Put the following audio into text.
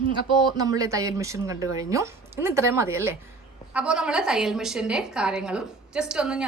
അപ്പോൾ നമ്മൾ തയ്യൽ മെഷീൻ കണ്ടു കഴിഞ്ഞു. ഇന്ന് ഇത്രയും മതിയല്ലേ? അപ്പോൾ നമ്മൾ തയ്യൽ മെഷീന്റെ കാര്യങ്ങളും ജസ്റ്റ് ഒന്ന്.